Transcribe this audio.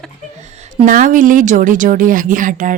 ನಾವಿಲ್ಲಿ ಜೋಡಿ ಜೋಡಿಯಾಗಿ ಆಟ.